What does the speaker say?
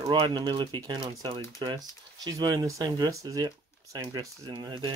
Right in the middle if you can on Sally's dress. She's wearing the same dresses, yep. Same dresses in there.